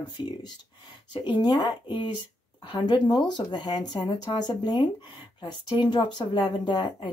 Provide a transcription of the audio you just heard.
Confused. So in here is 100 mils of the hand sanitizer blend plus 10 drops of lavender and